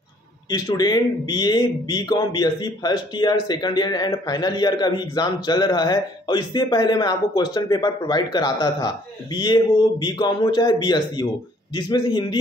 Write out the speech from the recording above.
Student BA, BCom, BSc first year, second year and final year का भी exam चल रहा है और इससे पहले मैं आपको question paper provide कराता था, बीए हो, बीकॉम हो, चाहे बीएससी हो, जिसमें से हिंदी।